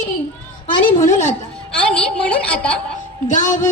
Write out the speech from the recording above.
आणि म्हणून आता गाव.